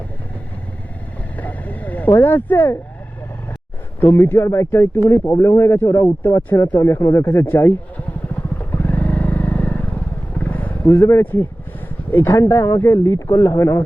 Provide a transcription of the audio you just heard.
মজা আসছে। তো মিটিওর বাইকটার একটুখানি প্রবলেম হয়ে গেছে, ওরা উঠতে পারছে না, তো আমি এখন ওদের কাছে যাই। বুঝতে পেরেছি এখানটায় আমাকে লিড করলে হবে না, আমাকে।